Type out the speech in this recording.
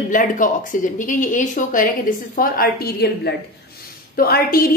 Blood का oxygen, ठीक है। ये ए शो कर रहा है कि this is for arterial blood. तो आर्टीरियल।